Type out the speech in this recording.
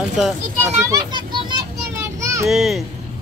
Y te la vas a comer de verdad. Sí.